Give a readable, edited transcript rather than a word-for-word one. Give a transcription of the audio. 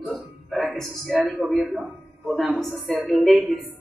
Para que sociedad y gobierno podamos hacer leyes.